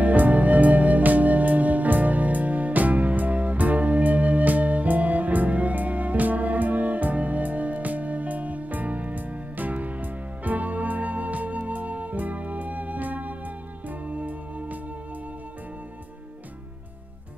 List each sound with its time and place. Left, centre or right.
0.0 s music: right